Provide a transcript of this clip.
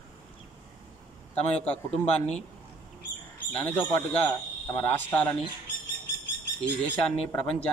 తమ యొక్క కుటుంబాన్ని, దానితో పాటుగా తమ రాష్ట్రాలని, ఈ దేశాన్ని, ప్రపంచాన్ని.